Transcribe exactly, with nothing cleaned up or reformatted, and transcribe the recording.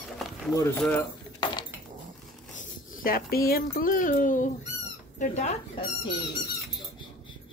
What is that? Sheppy and Blue. They're dog cookies.